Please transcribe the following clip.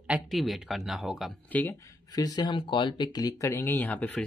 Activate करना होगा। ठीक है, फिर से हम कॉल पे क्लिक करेंगे, यहाँ पे फिर।